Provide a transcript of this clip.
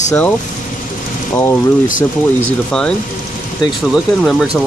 Itself. All really simple, easy to find. Thanks for looking. Remember to